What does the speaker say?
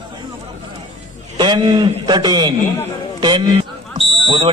10-13. 10.